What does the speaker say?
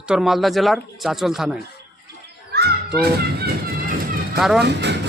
উত্তর মালদা জেলার চাঁচল থানায়। তো কারণ